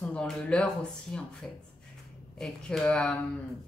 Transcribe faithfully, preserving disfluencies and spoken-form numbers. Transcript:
Dans le leur aussi en fait. Et que euh,